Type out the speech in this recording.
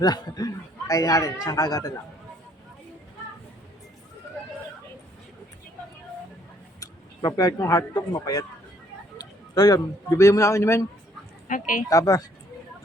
Kainin natin, isang kagatan lang. Mapayat yung hotdog, mapayat. So yun, bibili mo na ako inumin. Okay. Tapos,